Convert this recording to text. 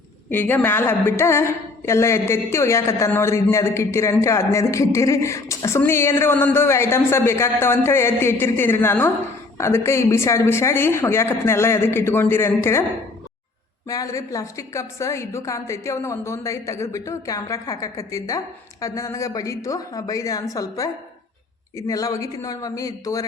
ಈಗ ಮ್ಯಾಲೆ ಹಬ್ಬಿಟ್ಟ ಎಲ್ಲ ಎತ್ತೆತ್ತಿ ಒಗ್ಯಾಕತ್ತಾನ ನೋಡ್ರಿ. ಇದನ್ನೇ ಅದಕ್ಕೆ ಇಟ್ಟಿರಿ ಅಂತೇಳಿ, ಅದನ್ನೇ ಅದಕ್ಕೆ ಇಟ್ಟಿರಿ. ಸುಮ್ಮನೆ ಏನರ ಒಂದೊಂದು ಐಟಮ್ಸ ಬೇಕಾಗ್ತಾವ ಅಂಥೇಳಿ ಎತ್ತಿ ಇಟ್ಟಿರ್ತೀನಿ ರೀ ನಾನು. ಅದಕ್ಕೆ ಈ ಬಿಸಾಡಿ ಬಿಸಾಡಿ ಒಗ್ಯಾಕತ್ತನ ಎಲ್ಲ ಎದಕ್ಕೆ ಇಟ್ಕೊಂಡಿರಿ ಅಂತೇಳಿ. ಮ್ಯಾಲ ರೀ ಪ್ಲಾಸ್ಟಿಕ್ ಕಪ್ಸ ಇದ್ದು ಕಾಣ್ತೈತಿ, ಅವನ್ನ ಒಂದೊಂದಾಗಿ ತೆಗೆದ್ಬಿಟ್ಟು ಕ್ಯಾಮ್ರಾಕ್ಕೆ ಹಾಕಾಕತ್ತಿದ್ದ. ಅದನ್ನ ನನಗೆ ಬಡೀತು, ಬೈದೆ ನಾನು ಸ್ವಲ್ಪ. ಇದನ್ನೆಲ್ಲ ಒಗಿತೀನಿ ನೋಡಿ ಮಮ್ಮಿ ತೋರ.